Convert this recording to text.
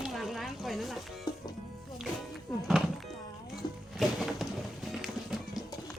หลังร้านข่อยนั่นแหละ